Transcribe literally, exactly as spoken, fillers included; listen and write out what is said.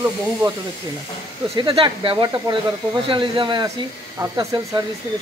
বহু বছরের চেনা। তো সেটা যাক, ব্যবহারটা পরে কথা, প্রফেশনালিজমে আসি। After sale service থেকে।